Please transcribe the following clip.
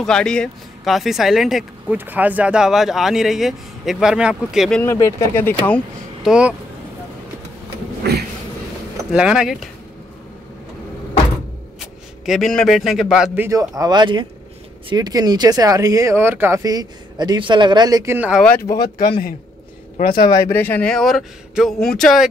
गाड़ी है काफ़ी साइलेंट है, कुछ खास ज़्यादा आवाज़ आ नहीं रही है। एक बार मैं आपको केबिन में बैठ कर के दिखाऊं तो लगाना गेट। केबिन में बैठने के बाद भी जो आवाज़ है सीट के नीचे से आ रही है और काफ़ी अजीब सा लग रहा है, लेकिन आवाज़ बहुत कम है, थोड़ा सा वाइब्रेशन है। और जो ऊंचा।